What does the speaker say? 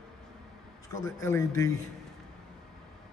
It's got the LED.